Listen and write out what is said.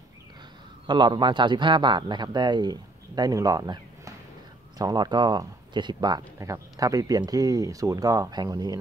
ก็หลอดประมาณ 35 บาทนะครับ ได้ 1 หลอดนะ 2 หลอดก็ 70 บาทนะครับ ถ้าไปเปลี่ยนที่ศูนย์ก็แพงกว่านี้